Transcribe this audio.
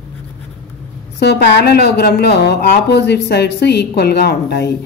So ప్యారలలోగ్రామ్లో opposite sides ఈక్వల్గా ఉంటాయి.